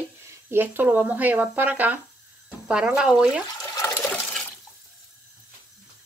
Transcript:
Y esto lo vamos a llevar para acá, para la olla.